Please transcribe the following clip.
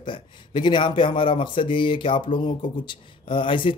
है। लेकिन यहाँ पे हमारा मकसद यही है कि आप लोगों को कुछ ऐसी।